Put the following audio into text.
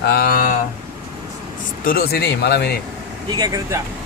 Duduk sini malam ini. Tiga kereta.